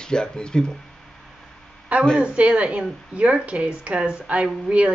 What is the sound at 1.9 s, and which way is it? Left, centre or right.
A woman's voice, right.